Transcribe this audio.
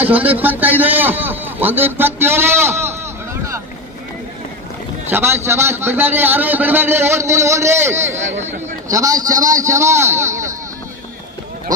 1:25, 1:27. ಶಬಾಷ್ ಶಬಾಷ್, ಬಿಡ್ಬೇಡ್ರಿ, ಯಾರು ಬಿಡ್ಬೇಡ್ರಿ, ಓಡ್ತೀರಿ ಓಡ್ರಿ. ಶಬಾಷ್ ಶಬಾಷ್ ಶಬಾಷ್.